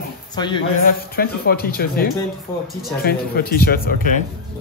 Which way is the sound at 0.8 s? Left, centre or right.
Left.